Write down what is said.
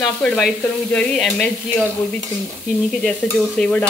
मैं आपको एडवाइस करूँगी जो है MSG और कोई भी चीनी के जैसे जो फ्लेवर।